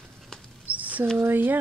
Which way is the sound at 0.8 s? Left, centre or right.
Right.